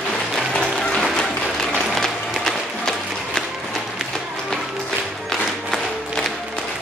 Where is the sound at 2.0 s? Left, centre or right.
Centre.